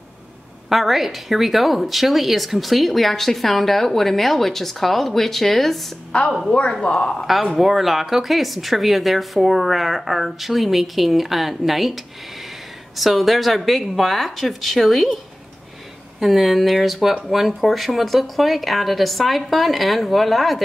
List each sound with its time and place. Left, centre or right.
0.7 s speech: centre
6.1 s speech: left
7.5 s speech: centre
16.2 s speech: centre